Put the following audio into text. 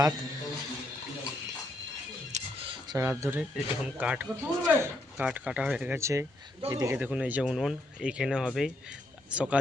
সারা রাত ধরে। এই দেখুন কাঠ কাটা হয়ে গেছে। এদিকে দেখুন এই যে উনুন, এইখানে হবে সকাল।